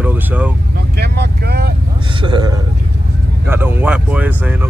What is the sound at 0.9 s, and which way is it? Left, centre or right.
Speech, right.